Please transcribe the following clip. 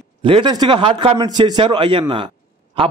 Latest గా hot comments చేశారు అయ్యన్న. ఆ